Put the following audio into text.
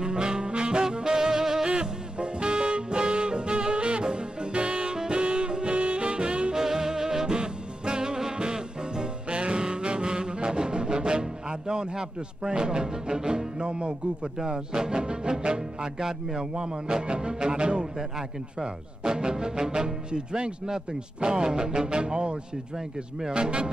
I don't have to sprinkle no more goofer dust. I got me a woman I know that I can trust. She drinks nothing strong, all she drinks is milk.